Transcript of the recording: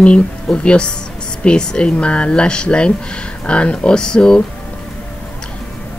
Obvious space in my lash line, and also.